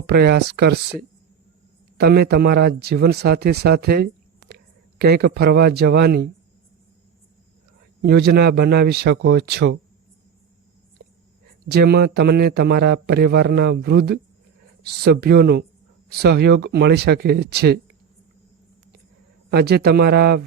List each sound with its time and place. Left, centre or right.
0.1 s a man's voice: right
2.0 s speech: right
8.0 s a man's voice: right
11.7 s a man's voice: right
19.5 s a man's voice: right